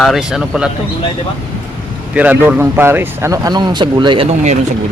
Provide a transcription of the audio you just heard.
Pares, ano pala to? Gulay, di ba? Tirador ng Pares. Anong sa gulay? Anong meron sa gulay?